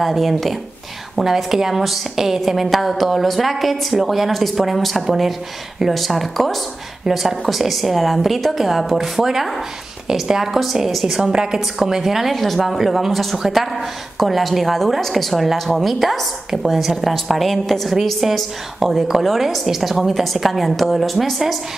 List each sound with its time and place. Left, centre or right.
0.0 s a woman's voice: centre
11.3 s a woman's voice: centre
11.9 s a woman's voice: centre
16.4 s a woman's voice: centre